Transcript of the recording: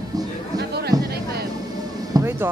Rei tawh.